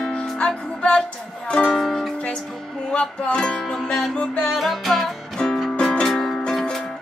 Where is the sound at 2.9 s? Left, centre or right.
Left.